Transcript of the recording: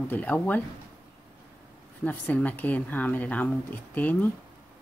الأول في نفس المكان هعمل العمود الثاني.